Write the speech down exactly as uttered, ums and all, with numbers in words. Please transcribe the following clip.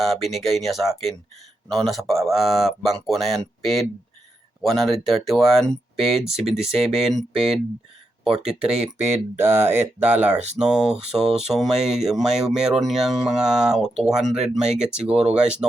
Binigay niya sa akin. No, nasa uh, bangko na yan. Paid one hundred thirty-one, paid seventy-seven, paid forty-three, paid uh, eight dollars, no. So so may may meron niyang mga two hundred mahigit siguro, guys, no.